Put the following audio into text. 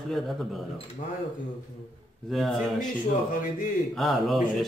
להיות, אל תדבר עליו. מה יוקר? זה הציל מישהו החרדי. לא, יש.